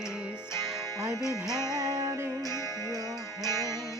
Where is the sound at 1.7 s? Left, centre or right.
Right.